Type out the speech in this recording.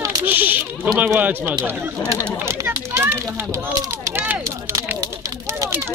Shh. Got my words muddled.